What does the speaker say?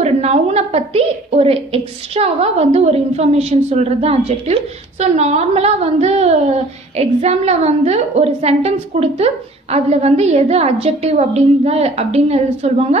ஒரு நவுனை பற்றி ஒரு எக்ஸ்ட்ராவாக வந்து ஒரு இன்ஃபர்மேஷன் சொல்கிறது தான் அட்ஜெக்டிவ். ஸோ நார்மலாக வந்து எக்ஸாமில் வந்து ஒரு சென்டென்ஸ் கொடுத்து அதில் வந்து எது அட்ஜெக்டிவ் அப்படின்னு எழுத சொல்லுவாங்க.